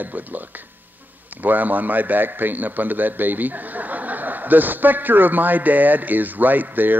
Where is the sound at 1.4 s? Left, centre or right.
Right.